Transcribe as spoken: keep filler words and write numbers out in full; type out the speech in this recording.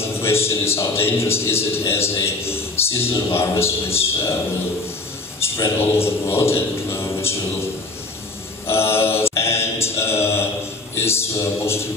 The question is, how dangerous is it as a seasonal virus which uh, will spread all over the world and uh, which will uh, and uh, is uh, mostly.